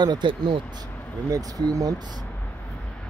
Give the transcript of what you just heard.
Take note, the next few months.